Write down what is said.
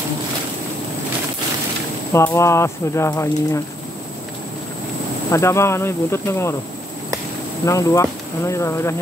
Lawas sudah ininya. Ada mang anu buntutnya kemarin. Nang dua anu wadahnya.